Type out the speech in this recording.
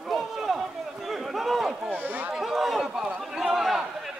Bryt in, ingen fara, ingen fara.